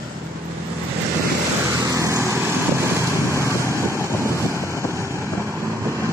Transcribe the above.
(no speech)